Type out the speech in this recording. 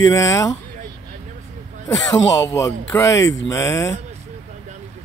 Get down. Motherfucking crazy, man.